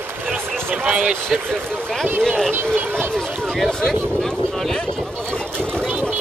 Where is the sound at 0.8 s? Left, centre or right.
Centre.